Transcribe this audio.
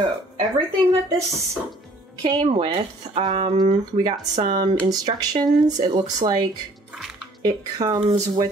So everything that this came with, we got some instructions. It looks like it comes with